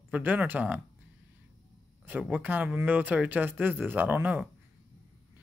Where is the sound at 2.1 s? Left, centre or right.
Centre.